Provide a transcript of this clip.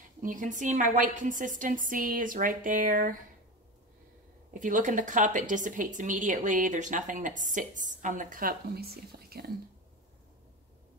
And you can see my white consistency is right there. If you look in the cup, it dissipates immediately. There's nothing that sits on the cup. Let me see if I can.